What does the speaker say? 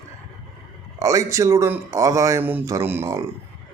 அலைச்சலுடன் ஆதாயமும் தரும் நாள்.